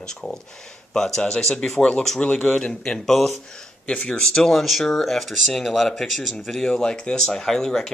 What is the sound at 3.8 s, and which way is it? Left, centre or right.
Speech, centre.